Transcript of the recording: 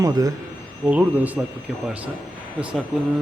Olur da ıslaklık yaparsa ıslaklığını.